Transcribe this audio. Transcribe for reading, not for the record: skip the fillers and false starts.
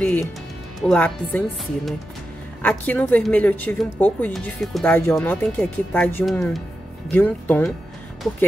O lápis em si, né? Aqui no vermelho eu tive um pouco de dificuldade, ó. Notem que aqui tá de um tom, porque